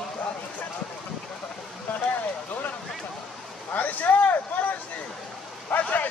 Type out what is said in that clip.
Arishe, Porozdi.